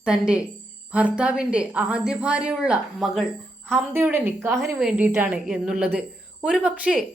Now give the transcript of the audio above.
തന്റെ ഭർത്താവിന്റെ ആദ്യ ഭാര്യയുള്ള മകൾ ഹംദയുടെ നിക്കാഹിന് വേണ്ടിയിട്ടാണ് എന്നുള്ളത്. ഒരു പക്ഷേ.